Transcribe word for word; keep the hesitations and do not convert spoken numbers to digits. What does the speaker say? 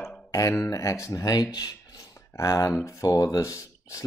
N, X and H, and for the